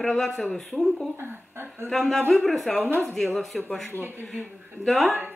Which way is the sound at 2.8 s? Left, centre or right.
Right.